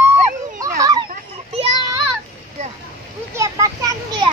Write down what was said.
Ya. Ini dia bacang dia.